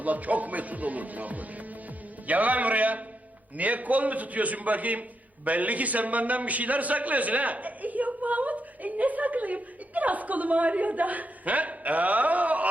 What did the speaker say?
Çok mesut olursun ablacığım. Gel lan buraya. Niye kol mu tutuyorsun bakayım? Belli ki sen benden bir şeyler saklıyorsun ha. Yok Mahmut, ne saklayayım? Biraz kolum ağrıyor da. Ha? Aa,